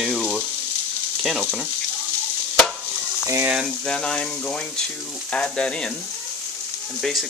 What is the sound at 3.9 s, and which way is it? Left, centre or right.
Speech, centre.